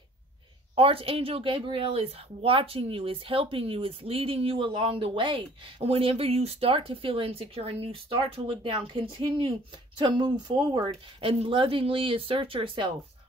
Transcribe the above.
Archangel Gabriel is watching you, is helping you, is leading you along the way. And whenever you start to feel insecure and you start to look down, continue to move forward and lovingly assert yourself.